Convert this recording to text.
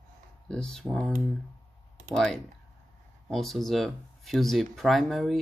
This one white. Also the Fusee primary